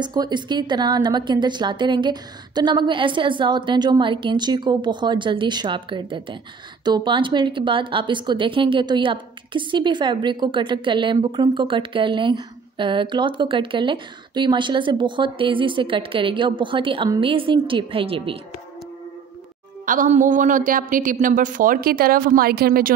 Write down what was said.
इसको इसकी तरह नमक के अंदर चलाते रहेंगे तो नमक में ऐसे अज्जा होते हैं जो हमारी कैंची को बहुत जल्दी शार्प कर देते हैं। तो 5 मिनट के बाद आप इसको देखेंगे तो ये आप किसी भी फैब्रिक को कट कर लें, बुकरम को कट कर लें, क्लॉथ को कट कर लें, तो ये माशाल्लाह से बहुत तेज़ी से कट करेगी और बहुत ही अमेजिंग टिप है ये भी। अब हम मूव ऑन होते हैं अपनी टिप नंबर 4 की तरफ। हमारे घर में जो